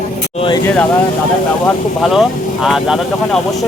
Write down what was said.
তো এই যে দাদার ব্যবহার খুব ভালো, আর দাদার দোকানে অবশ্যই।